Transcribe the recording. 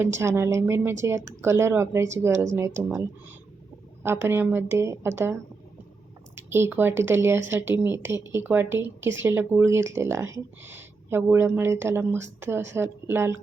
पण छान आलं आहे. मेन म्हणजे यात कलर वापरायची गरज नाही तुम्हाला. आपण यामध्ये आता एक वाटी दलियासाठी मी इथे एक वाटी किसलेला गूळ घेतलेला आहे. या गुळामुळे त्याला मस्त असा लाल.